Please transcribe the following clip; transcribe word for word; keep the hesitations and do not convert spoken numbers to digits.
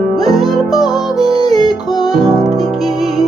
Вербові котики.